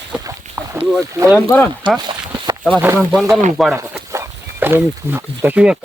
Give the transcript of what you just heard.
તો એમ કરો ને, હા, તમારા છોકરાને ફોન કરો ને, ઉપાડે. કશું એક.